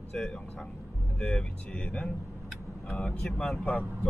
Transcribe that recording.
번째 영상, 현재 위치는 킵만 파크.